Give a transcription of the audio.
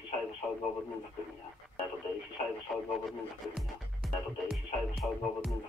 Cijfers zou het wel wat minder kunnen, ja. Voor deze cijfers zou het wel wat minder kunnen, ja. Voor deze cijfers zou het wel wat minder.